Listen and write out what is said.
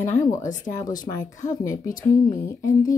And I will establish my covenant between me and thee.